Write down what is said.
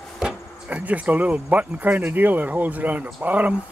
Just a little button kind of deal that holds it on the bottom.